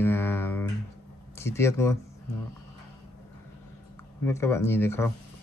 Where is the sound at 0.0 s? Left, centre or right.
Centre.